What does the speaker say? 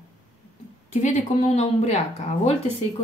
Ti vede come una ubriaca, a volte sei